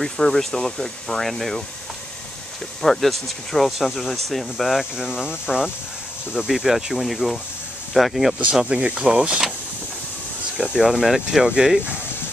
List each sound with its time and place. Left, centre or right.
0.0 s speech: centre
2.8 s speech: centre
5.2 s speech: centre
6.4 s speech: centre
8.4 s speech: right
10.8 s speech: centre